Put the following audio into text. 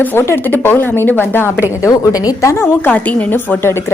Photo எடுத்துட்டு போகலாமேன்னு வந்தான் அப்படிங்கிறதோ உடனே தனாவும் கார்த்தி நின்று போட்டோ எடுக்கிற.